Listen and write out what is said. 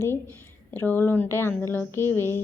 రోలు ఉంటే అందులోకి.